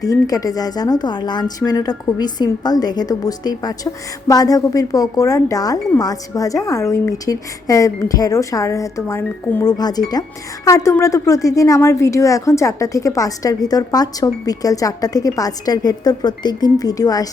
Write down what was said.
দিন কেটে যায় জানো তো। আর লাঞ্চ মেনুটা খুবই সিম্পল, দেখে তো বুঝতেই পারছো। বাঁধাকপির পকোড়া, ডাল, মাছ ভাজা আর ওই মিঠির ঢেঁড়স আর তোমার কুমড়ো ভাজিটা। আর তোমরা তো প্রতিদিন আমার ভিডিও এখন 4টা থেকে 5টার ভিতর পাচ্ছ, বিকেল 4টা থেকে 5টার ভেতর প্রত্যেক দিন ভিডিও আসছে।